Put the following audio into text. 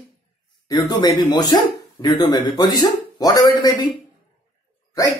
Due to maybe motion, due to maybe position, whatever it may be, right?